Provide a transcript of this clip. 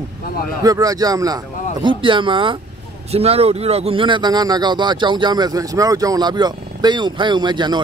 မှန်ပါဗျာ။ ပြပြကြမလား။ အခုပြန်မှာရှင်များတို့ဒီတော့အခုမြို့နယ်တန်ခါနာကောက်သွားအကြောင်းကြားမယ်ဆိုရင်ရှင်များတို့အကြောင်းလာပြီးတော့သိန်းုံဖိုင်းုံမဲ့ကြံတော့။